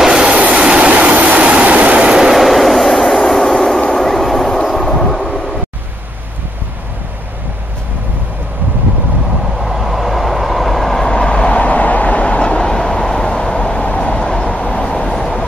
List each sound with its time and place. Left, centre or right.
0.6 s train: right
2.0 s train: centre
2.3 s vehicle: centre
9.6 s vehicle: centre
11.1 s vehicle: left
15.1 s train: centre